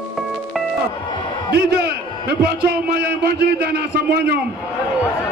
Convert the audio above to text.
DJ, mepatwa ma yɛn Evangelist Diana Asamoah nnwom.